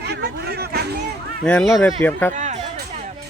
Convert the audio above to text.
แม่นเราได้เปรียบครับ